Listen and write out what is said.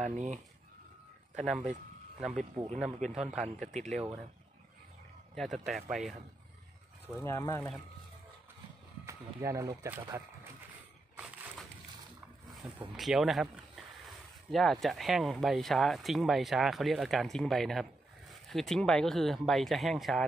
ณนี้ ถ้านำไปปลูกหรือนำไปเป็นท่อนพันธุ์จะติดเร็วนะครับ หญ้าจะแตกไปครับ สวยงามมากนะครับ หญ้านรกจักรพรรดิ ผมเขียวนะครับ หญ้าจะแห้งใบช้าทิ้งใบช้าเขาเรียกอาการทิ้งใบนะครับ คือทิ้งใบก็คือใบจะแห้งช้า